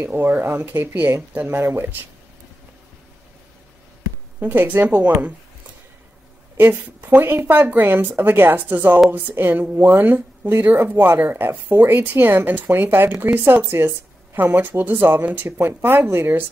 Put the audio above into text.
Or kPa, doesn't matter which. Okay, example 1. If 0.85 grams of a gas dissolves in 1 liter of water at 4 atm and 25 degrees Celsius, how much will dissolve in 2.5 liters?